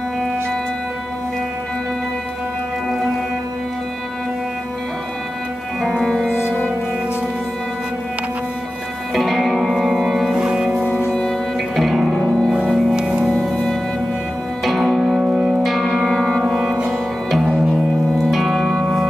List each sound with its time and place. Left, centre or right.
5.8 s music: centre
9.1 s music: centre
11.1 s music: centre
14.6 s music: centre
15.1 s music: centre
15.6 s music: centre
18.3 s music: centre